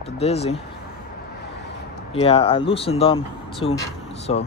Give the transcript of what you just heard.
The Dizzy. Yeah, I loosened them too, so.